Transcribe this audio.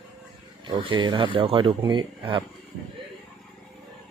โอเคนะครับ เดี๋ยวคอยดูพรุ่งนี้นะครับ